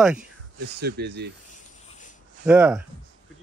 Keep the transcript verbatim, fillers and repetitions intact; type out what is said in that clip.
Like, It's too busy. Yeah.